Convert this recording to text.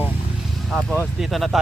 Tapos dito na tayo.